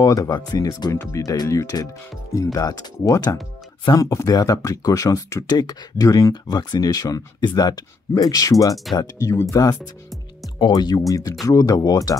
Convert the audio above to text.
The vaccine is going to be diluted in that water. Some of the other precautions to take during vaccination is that make sure that you thirst or you withdraw the water.